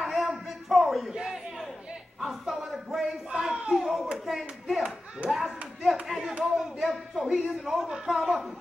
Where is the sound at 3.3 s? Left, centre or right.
Centre.